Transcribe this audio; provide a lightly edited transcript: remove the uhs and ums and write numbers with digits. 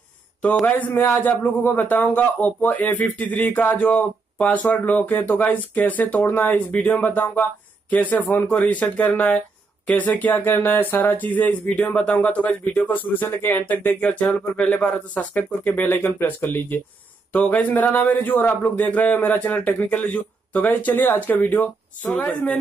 तो गाइज मैं आज आप लोगों को बताऊंगा Oppo A53 का जो पासवर्ड लॉक है, तो गाइज कैसे तोड़ना है इस वीडियो में बताऊंगा, कैसे फोन को रीसेट करना है, कैसे क्या करना है, सारा चीजें इस वीडियो में बताऊंगा। तो गाइज वीडियो को शुरू से लेकर एंड तक देखिए और चैनल पर पहले बार है तो सब्सक्राइब करके bell icon press कर लीजिए। तो गाइज मेरा नाम है रिजू और आप लोग देख रहे हो मेरा चैनल टेक्निकल रिजू। तो गाइज चलिए आज का वीडियो शुरू करते हैं।